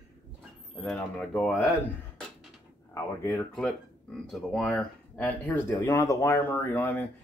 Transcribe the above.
And then I'm going to go ahead, alligator clip into the wire. And here's the deal. You don't have the WireMoor, you don't have anything.